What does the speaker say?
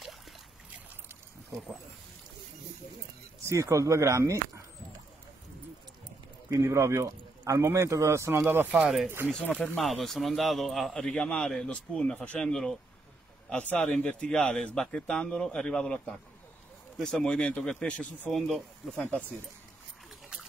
Eccolo qua. Circle 2 grammi, quindi proprio al momento che sono andato a fare, che mi sono fermato e sono andato a richiamare lo spoon facendolo alzare in verticale, sbacchettandolo, è arrivato l'attacco. Questo è un movimento che il pesce sul fondo lo fa impazzire.